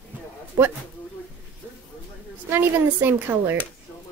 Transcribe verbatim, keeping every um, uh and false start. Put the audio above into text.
What? It's not even the same color.